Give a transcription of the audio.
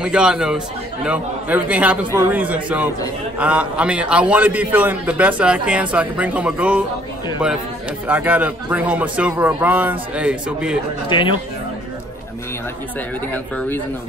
Only God knows, you know, everything happens for a reason. So, I mean, I want to be feeling the best that I can so I can bring home a gold. But if I got to bring home a silver or bronze, hey, so be it. Daniel? I mean, like you said, everything happens for a reason.